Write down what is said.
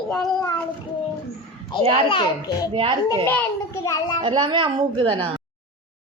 நல்லா இருக்கு. யாருக்கு? இது யாருக்கு? எனக்கு நல்லா. எல்லாமே அம்முக்கு தானா?